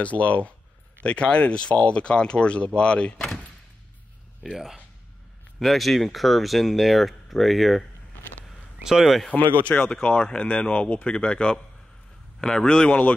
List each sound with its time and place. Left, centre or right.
0.0 s speech: left
4.4 s speech: centre
8.8 s speech: centre
9.7 s speech: left
12.4 s speech: centre
12.6 s speech: left